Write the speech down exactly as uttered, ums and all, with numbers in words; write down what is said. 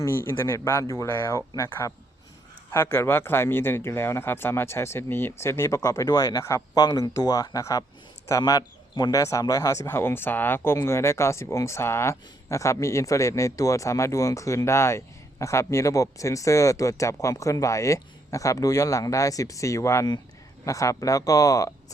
มีอินเทอร์เน็ตบ้านอยู่แล้วนะครับ ถ้าเกิดว่าใครมีอินเทอร์เน็ตอยู่แล้วนะครับ สามารถใช้เซตนี้ เซตนี้ประกอบไปด้วยนะครับ กล้อง หนึ่ง ตัวนะครับ สามารถหมุนได้ สามร้อยห้าสิบห้า องศา ก้มเงยได้ เก้าสิบ องศา นะครับ มีอินฟราเรดในตัวสามารถดูกลางคืนได้นะครับ มีระบบเซ็นเซอร์ตรวจจับความเคลื่อนไหวนะครับ ดูย้อนหลังได้ สิบสี่ วันนะครับ แล้วก็